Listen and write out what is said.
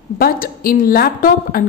But in laptop and